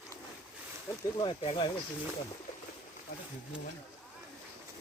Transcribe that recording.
มันตึกน้อยแตกน้อยมันก็สิมีต้น มันจะถือมือมัน